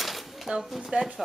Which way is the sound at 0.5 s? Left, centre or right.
Centre.